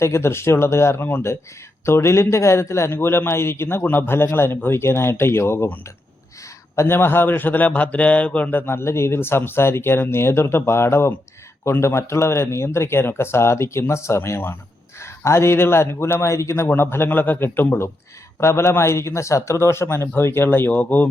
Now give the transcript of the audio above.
ദൃഷ്ടിയുള്ളത് കാരണം കൊണ്ട് തൊഴിലിന്റെ കാര്യത്തിൽ അനുകൂലമായിരിക്കുന്ന ഗുണഫലങ്ങൾ അനുഭവിക്കാനായിട്ട് യോഗമുണ്ട്. പഞ്ചമഹാപുരുഷത്തിലെ ഭദ്രയെ കൊണ്ട് നല്ല രീതിയിൽ സംസാരിക്കാനും നേതൃത്വ പാടവം കൊണ്ട് മറ്റുള്ളവരെ നിയന്ത്രിക്കാനൊക്കെ സാധിക്കുന്ന സമയമാണ്. ആ രീതിയിലുള്ള അനുകൂലമായിരിക്കുന്ന ഗുണഫലങ്ങളൊക്കെ കിട്ടുമ്പോഴും പ്രബലമായിരിക്കുന്ന ശത്രുദോഷം അനുഭവിക്കാനുള്ള യോഗവും.